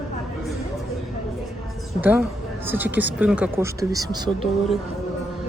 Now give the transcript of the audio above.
Да, це тільки спинка коштує 800 доларів.